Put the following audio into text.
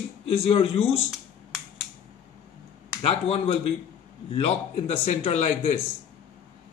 Is your use, that one will be locked in the center like this.